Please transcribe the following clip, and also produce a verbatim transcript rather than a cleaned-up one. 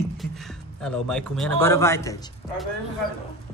Olha lá, o Mike comendo. Agora vai, Ted. Agora não vai, não.